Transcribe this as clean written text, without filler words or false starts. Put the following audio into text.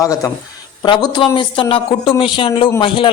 స్వాగతం. ప్రభుత్వం ఇస్తున్న కుట్టు మిషన్లు మహిళల.